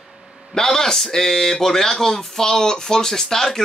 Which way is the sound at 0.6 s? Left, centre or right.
Centre.